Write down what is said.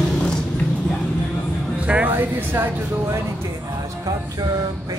So I decided to do anything, sculpture,